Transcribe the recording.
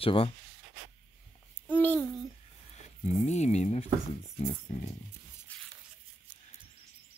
Ceva? Mimi. Mimi, nu știu să desenez Mimi.